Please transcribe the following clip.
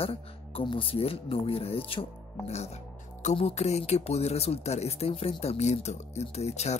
Como si él no hubiera hecho nada. ¿Cómo creen que puede resultar este enfrentamiento entre Charlie?